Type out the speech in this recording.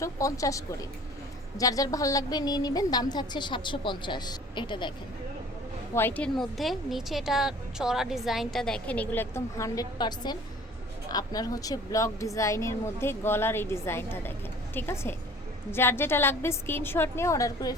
50 করে। যার যার ভালো লাগবে নিয়ে নেবেন, দাম থাকছে 750। এটা দেখেন হোয়াইটের মধ্যে, নিচে এটা চড়া ডিজাইনটা দেখেন, এগুলো একদম 100% আপনার হচ্ছে ব্লক ডিজাইনের মধ্যে গলার এই ডিজাইনটা দেখেন, ঠিক আছে? যার যেটা লাগবে স্ক্রিনশট নিয়ে অর্ডার করে।